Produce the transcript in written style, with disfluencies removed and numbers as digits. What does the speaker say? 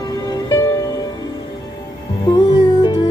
(no speech)